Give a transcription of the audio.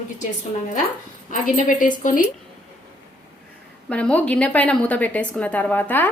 చేసుకున్నాం కదా, ఆ గిన్నె పెట్టేసుకొని మనము గిన్నె పైన మూత పెట్టేసుకున్న తర్వాత.